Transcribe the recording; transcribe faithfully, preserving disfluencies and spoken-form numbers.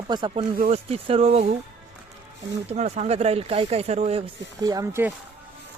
वापस आपण व्यवस्थित सर्व बघू आणि मी तुम्हाला सांगत राहील काय काय सर्व व्यवस्थित. हे आमचे.